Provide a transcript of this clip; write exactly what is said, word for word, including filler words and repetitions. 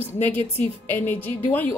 Negative energy, the one you